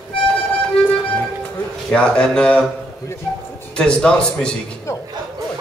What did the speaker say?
Ja, en het is dansmuziek.